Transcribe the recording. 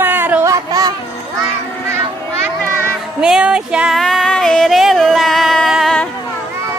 Marwata min syairillah.